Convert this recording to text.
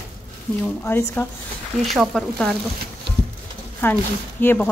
यूँ, और इसका ये शॉपर उतार दो। हाँ जी, ये बहुत।